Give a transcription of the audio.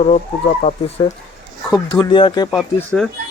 পূজা পাতিছে, খুব ধুনীয়াকে পাতিছে।